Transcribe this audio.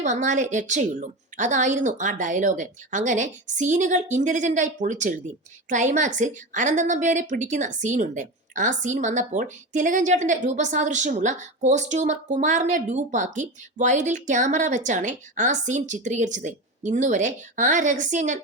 വന്നാലേ രക്ഷയുള്ളൂ. അതായിരുന്നു ആ ഡയലോഗ്. അങ്ങനെ സീനുകൾ ഇന്റലിജന്റായി പൊളിച്ചെഴുതി. ക്ലൈമാക്സിൽ അനന്തൻ നമ്പ്യാരെ പിടിക്കുന്ന സീനുണ്ട്. ആ സീൻ വന്നപ്പോൾ തിലകൻ ചേട്ടന്റെ രൂപസാദൃശ്യമുള്ള കോസ്റ്റ്യൂമർ കുമാറിനെ ഡ്യൂപ്പാക്കി വൈഡിൽ ക്യാമറ വെച്ചാണ് ആ സീൻ ചിത്രീകരിച്ചത്. ഇന്നുവരെ ആ രഹസ്യം ഞാൻ